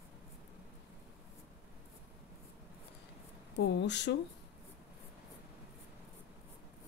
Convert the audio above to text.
Puxo.